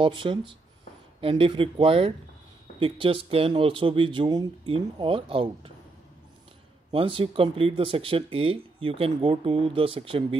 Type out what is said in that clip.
Options, and if required, pictures can also be zoomed in or out. Once you complete the section A, you can go to the section B.